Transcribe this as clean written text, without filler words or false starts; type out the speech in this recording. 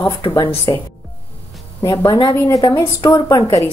Soft બનશે ને બનાવીને તમે સ્ટોર પણ કરી.